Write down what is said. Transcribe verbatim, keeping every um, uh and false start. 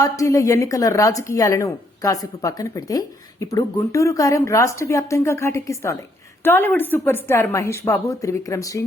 పార్టీల ఎన్నికల రాజకీయాలను కాసేపు పక్కన పెడితే ఇప్పుడు గుంటూరు కారం రాష్ట్ర వ్యాప్తంగా ఘాటెక్కిస్తోంది. Tollywood super star Mahesh Babu, Trivikram Srini.